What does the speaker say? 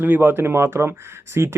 വിഭാഗത്തിന് മാത്രം സീറ്റ്.